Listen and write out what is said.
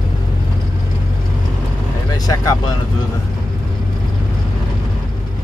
Aí vai se acabando tudo.